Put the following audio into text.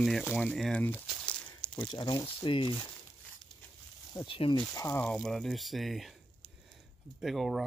At one end, which I don't see a chimney pile, but I do see a big old rock.